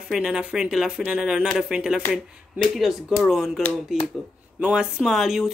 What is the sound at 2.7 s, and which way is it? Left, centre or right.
Speech, centre.